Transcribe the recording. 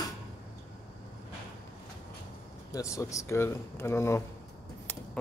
This looks good. I don't know.